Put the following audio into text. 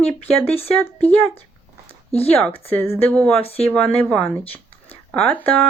55. Як це? Здивувався Іван Іванич. А так.